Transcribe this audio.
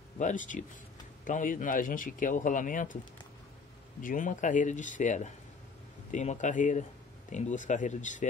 Vários tipos. Então a gente quer o rolamento de uma carreira de esfera. Tem uma carreira, tem duas carreiras de esfera.